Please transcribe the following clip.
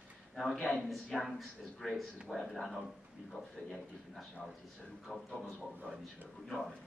Now again, as Yanks, as Brits, as whatever, I know you've got 38 different nationalities, so God knows what we've got in this room, but you know what I mean.